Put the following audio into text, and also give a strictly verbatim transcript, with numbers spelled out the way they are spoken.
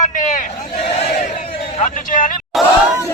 రద్దు చేయాలి.